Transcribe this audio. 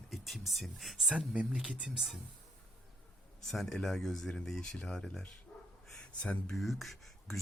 Etimsin, sen memleketimsin. Sen ela gözlerinde yeşil hareler. Sen büyük,